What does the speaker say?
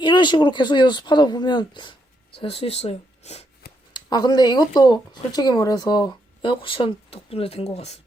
이런 식으로 계속 연습하다 보면 될 수 있어요. 아, 근데 이것도 솔직히 말해서 에어쿠션 덕분에 된 것 같습니다.